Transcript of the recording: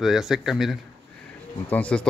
De allá seca, miren. Entonces esto